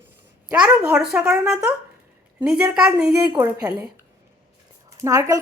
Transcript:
কারো ভরসা করে না তো, নিজের কাজ নিজেই করে ফেলে। নারকেল।